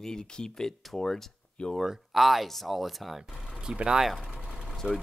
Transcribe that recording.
Need to keep it towards your eyes all the time. Keep an eye on it. So